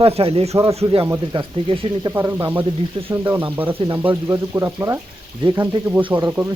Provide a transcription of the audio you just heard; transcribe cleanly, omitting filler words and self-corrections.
চাইলে সরাসরি আমাদের কাছ থেকে এসে নিতে পারেন বা আমাদের ডিসক্রিপশন দেওয়া নাম্বার আছে, নাম্বার যোগাযোগ করে আপনারা যেখান থেকে বসে অর্ডার করবেন।